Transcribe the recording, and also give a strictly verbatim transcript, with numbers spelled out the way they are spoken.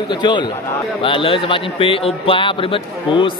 ក៏ចូលបាទលើសមាជិកពីអូប៉ាប្រិមិត្តពូ។